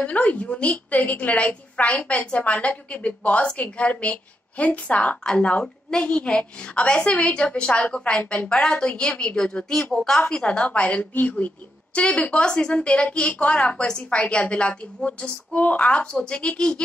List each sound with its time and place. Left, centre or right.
0.0 s a woman's voice: left
8.2 s a woman's voice: left
8.7 s a woman's voice: centre